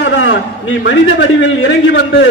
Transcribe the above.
நீ மனித வடிவில் இறங்கி வந்து.